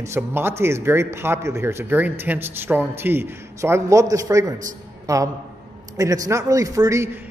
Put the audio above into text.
So mate is very popular here. It's a very intense, strong tea. So I love this fragrance. And it's not really fruity.